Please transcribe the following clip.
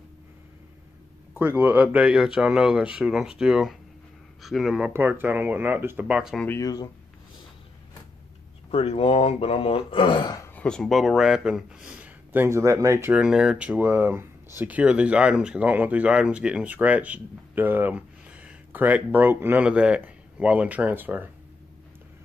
Quick little update, let y'all know that shoot, I'm still sending my parts out and whatnot. This is the box I'm gonna be using. It's pretty long, but I'm gonna put some bubble wrap and things of that nature in there to secure these items, because I don't want these items getting scratched, cracked, broke, none of that while in transfer.